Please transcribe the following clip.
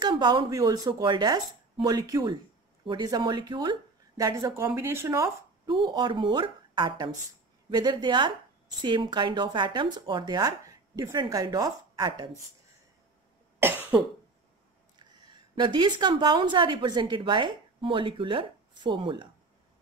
Compound we also called as molecule. What is a molecule? That is a combination of two or more atoms, whether they are same kind of atoms or they are different kind of atoms. Now these compounds are represented by molecular formula.